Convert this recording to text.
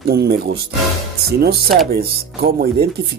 un me gusta. Si no sabes cómo identificar